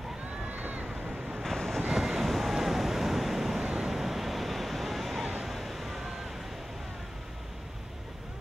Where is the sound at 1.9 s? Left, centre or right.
Centre.